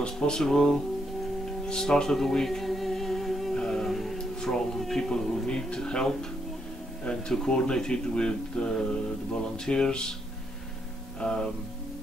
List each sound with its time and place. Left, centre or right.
0.0 s speech: centre
1.7 s music: centre
3.5 s humming: centre
4.7 s speech: centre
11.1 s speech: centre